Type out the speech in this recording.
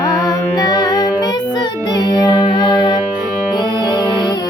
नमि सुदिया।